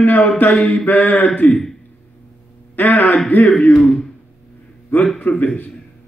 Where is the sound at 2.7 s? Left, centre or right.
Left.